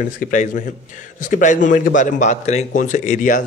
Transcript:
इसकी प्राइस में है। तो इसके प्राइस मूवमेंट के बारे में बात करें, कौन से एरियाज।